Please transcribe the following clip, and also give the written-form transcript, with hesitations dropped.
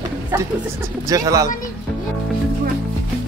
Jethalal.